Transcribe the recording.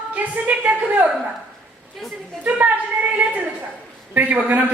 Kesinlikle kınıyorum ben. Kesinlikle. Tüm mercilere iletin lütfen. Peki bakanım.